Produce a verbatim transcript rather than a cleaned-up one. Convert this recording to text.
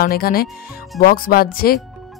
কারণ এখানে বক্স বাজছে।